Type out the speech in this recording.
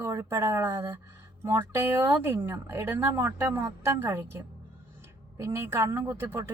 കോഴിപ്പടകളാത്. മുട്ടയോ തിന്നും, ഇടുന്ന മുട്ട മൊത്തം കഴിക്കും. പിന്നെ ഈ കണ്ണും കുത്തിപ്പൊട്ടി.